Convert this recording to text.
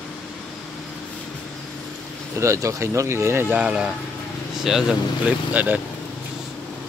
Tôi đợi cho Khánh nốt cái ghế này ra là sẽ dừng clip tại đây.